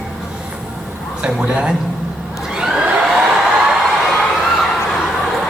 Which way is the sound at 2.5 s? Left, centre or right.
Centre.